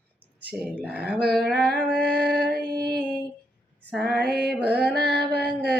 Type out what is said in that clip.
शेला वळावई साहेबना.